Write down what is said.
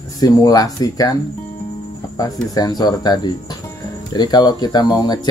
Simulasikan apa si sensor tadi. Jadi kalau kita mau ngecek.